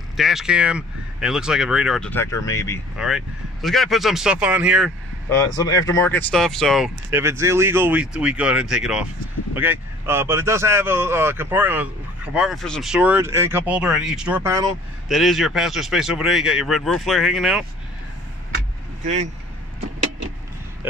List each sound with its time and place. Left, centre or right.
0.2 s speech: centre
3.0 s speech: centre
19.0 s speech: right